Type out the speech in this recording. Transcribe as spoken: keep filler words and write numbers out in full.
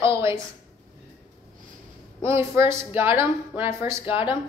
Always. When we first got them, when I first got them,